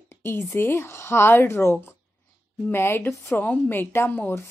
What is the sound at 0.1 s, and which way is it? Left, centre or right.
A woman's voice, left.